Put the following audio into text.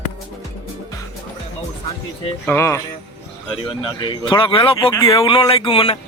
બહુ શાંતિ છે. હા. હરિવનના. થોડોક વહેલો પોગી ગયો એવું ન લાગ્યું મને.